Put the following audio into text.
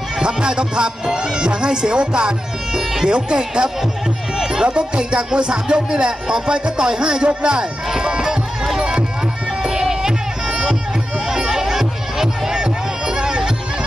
ทำได้ต้องทำอย่าให้เสียโอกาส เดี๋ยวเก่งครับ เราต้องเก่งจากมวย3ยกนี่แหละต่อไปก็ต่อย5ยกได้